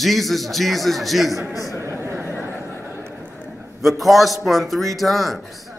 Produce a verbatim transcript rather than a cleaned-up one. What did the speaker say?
Jesus, Jesus, Jesus. The car spun three times.